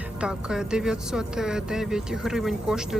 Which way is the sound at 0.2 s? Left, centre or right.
Centre.